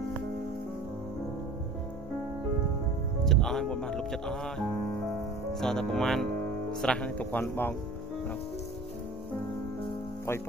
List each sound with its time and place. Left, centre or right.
3.3 s speech: centre; by 7.7 s left